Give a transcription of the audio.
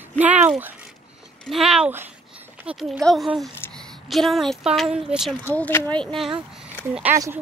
Now, I can go home, get on my phone, which I'm holding right now, and ask people.